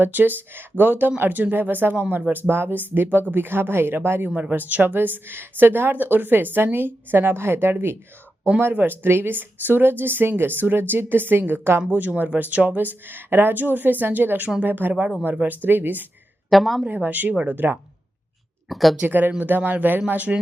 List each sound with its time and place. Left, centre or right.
0.0 s speech: right
2.3 s a woman's voice: right
11.9 s speech: right
16.5 s a woman's voice: centre
16.9 s speech: right
18.7 s a woman's voice: centre
19.0 s speech: right